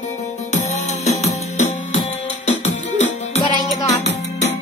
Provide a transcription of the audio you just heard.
बनाएंगे तो आप।